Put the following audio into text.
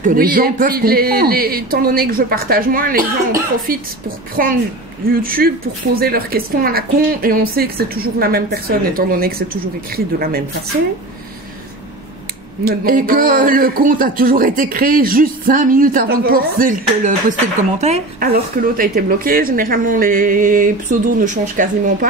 Que les gens peuvent comprendre. Étant donné que je partage moins, les gens en profitent pour prendre YouTube, pour poser leurs questions à la con, et on sait que c'est toujours la même personne, étant donné que c'est toujours écrit de la même façon. Et que le compte a toujours été créé juste 5 minutes avant de poster le commentaire. Alors que l'autre a été bloqué. Généralement, les pseudos ne changent quasiment pas.